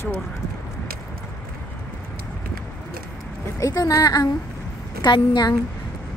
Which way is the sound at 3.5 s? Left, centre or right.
Left.